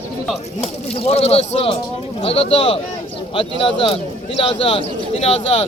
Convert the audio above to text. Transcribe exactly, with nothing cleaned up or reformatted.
কত? আর তিন হাজার, তিন হাজার, তিন হাজার।